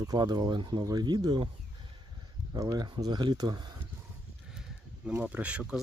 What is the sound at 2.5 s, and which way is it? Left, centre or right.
Speech, right.